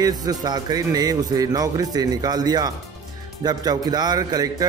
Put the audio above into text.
साकरीन ने उसे नौकरी से निकाल दिया। जब चौकीदार कलेक्टर